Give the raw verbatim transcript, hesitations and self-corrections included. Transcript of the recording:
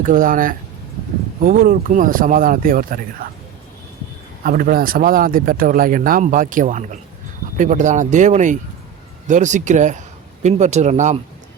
இருக்கிறதான ஒவ்வொருவருக்கும் அந்த சமாதானத்தை அவர் தருகிறார். அப்படிப்பட்ட சமாதானத்தை பெற்றவர்களாகிய நாம் பாக்கியவான்கள். அப்படிப்பட்டதான தேவனை தரிசிக்கிற, பின்பற்றுகிற நாம்.